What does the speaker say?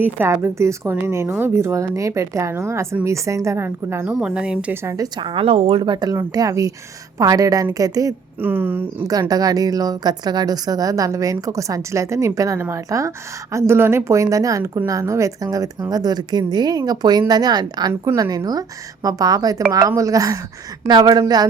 ఈ ఫ్యాబ్రిక్ తీసుకొని నేను బీరువాలోనే పెట్టాను. అసలు మిస్ అయిందని అనుకున్నాను. మొన్న ఏం చేశాను అంటే చాలా ఓల్డ్ బట్టలు ఉంటే అవి పాడేయడానికి అయితే గంటగాడిలో కచ్చరగాడి వస్తుంది కదా, దానిలో వెనుక ఒక సంచిలో అయితే నింపాను అనమాట. అందులోనే పోయిందని అనుకున్నాను. వెతకంగా వెతకంగా దొరికింది. ఇంకా పోయిందని అనుకున్నాను నేను. మా పాప అయితే మామూలుగా నవ్వడం.